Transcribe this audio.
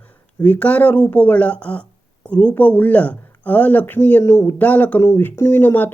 ವಿಕಾರ ರೂಪವುಳ್ಳ ಆ ಲಕ್ಷ್ಮಿಯನ್ನು ಉದ್ದಾಲಕನು ವಿಷ್ಣುವಿನ ಮಾತು.